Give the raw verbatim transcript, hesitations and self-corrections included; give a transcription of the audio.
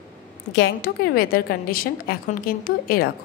গ্যাংটকের weather condition এখন কিন্তু এরকম।